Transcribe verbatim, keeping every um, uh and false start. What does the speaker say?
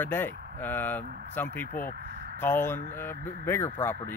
A day. Uh, some people call in uh, bigger properties.